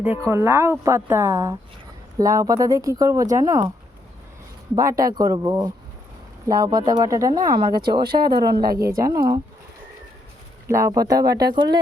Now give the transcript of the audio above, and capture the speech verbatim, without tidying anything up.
দেখো লাউ পাতা, লাউ পাতা দিয়ে কী করবো জানো? বাটা করব। লাউ পাতা বাটাটা না আমার কাছে অসাধারণ লাগে জানো। লাউ পাতা বাটা করলে।